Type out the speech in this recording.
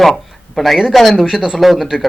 இப்போ நான் எதுக்காக இந்த விஷயத்த சொல்ல வந்துட்டு இருக்கேன்?